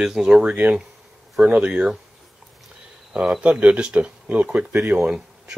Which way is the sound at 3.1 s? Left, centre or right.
Centre.